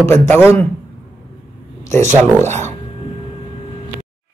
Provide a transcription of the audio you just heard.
Pentagón te saluda.